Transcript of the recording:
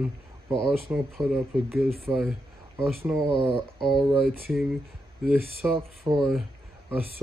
But Arsenal put up a good fight. Arsenal are an alright team. They suck for a